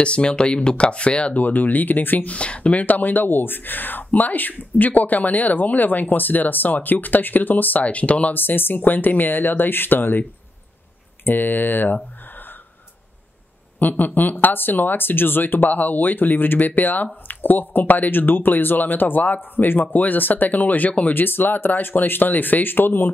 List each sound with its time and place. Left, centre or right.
0.0 s speech: left
2.3 s speech: left
8.4 s speech: left
11.2 s speech: left
13.7 s speech: left